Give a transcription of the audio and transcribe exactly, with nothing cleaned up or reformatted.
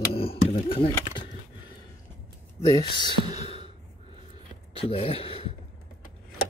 I'm going to connect this to there.